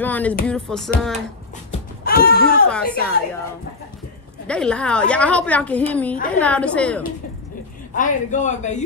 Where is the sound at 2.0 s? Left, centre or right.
Left.